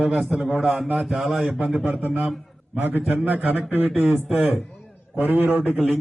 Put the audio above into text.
ఉద్యోగస్తులు కూడా అన్నా చాలా ఇబ్బంది పడుతున్నాం, మాకు చిన్న కనెక్టివిటీ ఇస్తే కొరివి రోడ్డుకి లింక్.